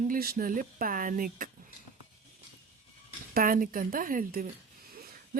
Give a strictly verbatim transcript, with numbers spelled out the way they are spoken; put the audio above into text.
ಇಂಗ್ಲೀಷ್ನಲ್ಲಿ panic panic ಅಂತ ಹೇಳ್ತೀವಿ.